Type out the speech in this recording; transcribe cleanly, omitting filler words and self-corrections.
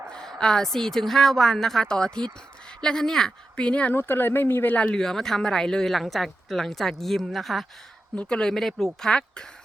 4-5 วันนะคะ ต่ออาทิตย์ และท่านเนี่ยปีเนี้ยนุชก็เลยไม่มีเวลาเหลือมาทำอะไรเลยหลังจากยิมนะคะ นุชก็เลยไม่ได้ปลูกผัก